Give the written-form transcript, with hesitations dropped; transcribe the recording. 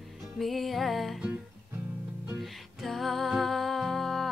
Me.